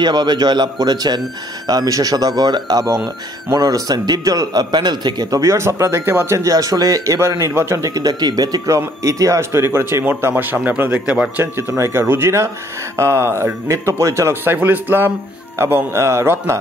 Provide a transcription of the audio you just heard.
ভাবে জয়লাভ করেছেন মিশা সওদাগর এবং মনোয়ার হোসেন ডিপজল প্যানেল থেকে। তো ভিউয়ার্স, আপনারা দেখতে পাচ্ছেন যে আসলে এবারের নির্বাচনটি কিন্তু একটি ব্যতিক্রম ইতিহাস তৈরি করেছে। এই মুহূর্তে আমার সামনে আপনারা দেখতে পাচ্ছেন চিত্রনায়িকা রুজিনা, নৃত্য পরিচালক সাইফুল ইসলাম এবং রত্না।